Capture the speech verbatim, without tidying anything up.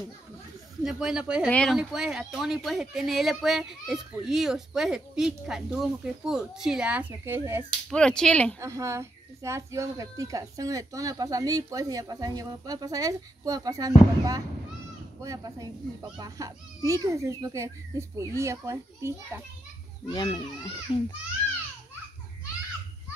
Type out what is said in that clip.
No puede, no puede, Pero... a Tony, pues, a Tony, pues, tiene él, pues, es polillos, pues, pica, duro, que puro chile hace, que es. Puro chile. Ajá, quizás yo que pica, son de Tony pasa a mí, pues, ya pasa, yo puede pasar eso, puede pasar a mi papá, puede pasar a mi papá, ajá, pica, es porque es polilla, pues, pica. Ya me imagino.